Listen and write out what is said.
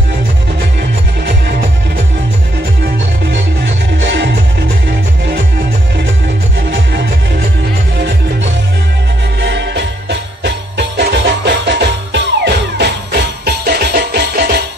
(no speech)